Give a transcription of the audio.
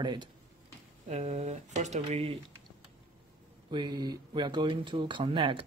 First, we are going to connect.